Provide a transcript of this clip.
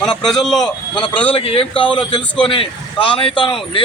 మన ప్రజల్లో మన ప్రజలకి ఏం కావాలో తెలుసుకొని తానై తాను.